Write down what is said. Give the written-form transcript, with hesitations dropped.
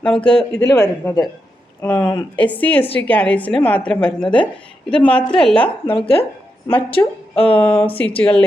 നമുക്ക് ഇതിൽ വരുന്നത്, SC ST കാൻഡിഡേറ്റ്സിന് മാത്രം വരുന്നത്. ഇത് മാത്രമല്ല, നമുക്ക് മറ്റു സീറ്റുകളിലേക്ക്.